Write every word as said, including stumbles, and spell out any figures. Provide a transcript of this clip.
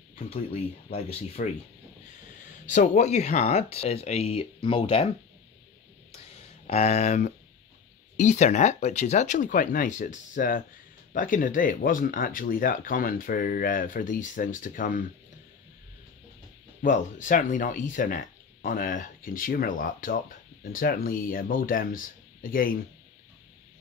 Completely legacy free. So what you had is a modem, um, Ethernet, which is actually quite nice. It's uh, back in the day, it wasn't actually that common for uh, for these things to come. Well, certainly not Ethernet on a consumer laptop, and certainly uh, modems, again.